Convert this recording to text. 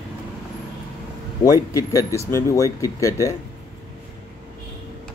White KitKat, इसमें भी white KitKat है।